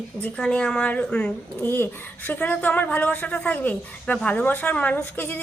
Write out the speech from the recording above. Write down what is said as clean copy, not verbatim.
যেখানে আমার ইয়ে, সেখানে তো আমার ভালোবাসাটা থাকবেই। এবার ভালোবাসার মানুষকে যদি।